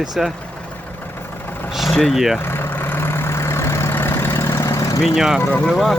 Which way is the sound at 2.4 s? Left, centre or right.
Left.